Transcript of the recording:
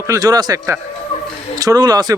জোড়া আছে একটা, ছোটোগুলো আছে।